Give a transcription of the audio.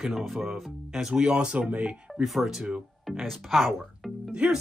Off of, as we also may refer to as power. Here's